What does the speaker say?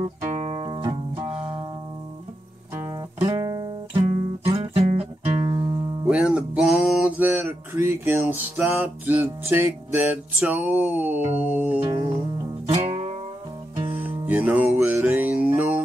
When the bones that are creaking start to take their toll, you know it ain't no